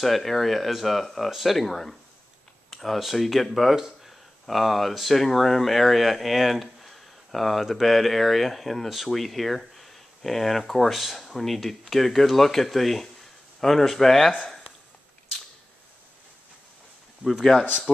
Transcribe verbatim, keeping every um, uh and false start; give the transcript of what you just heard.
That area as a, a sitting room. Uh, so you get both uh, the sitting room area and uh, the bed area in the suite here. And of course, we need to get a good look at the owner's bath. We've got split.